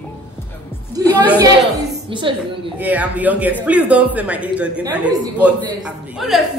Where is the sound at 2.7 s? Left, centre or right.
Centre.